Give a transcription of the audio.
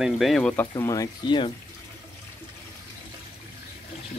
Bem, eu vou estar filmando aqui, ó.